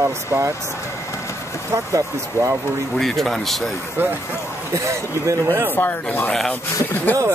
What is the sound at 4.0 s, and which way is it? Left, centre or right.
Speech, right.